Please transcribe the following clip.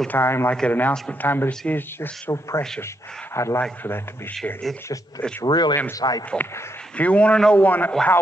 Time, like at announcement time, but it's just so precious. I'd like for that to be shared. It's real insightful. If you want to know how